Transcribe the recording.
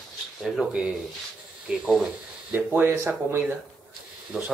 Es lo que comen. Después de esa comida, los